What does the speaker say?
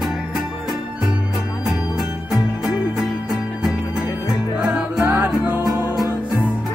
Para hablarnos.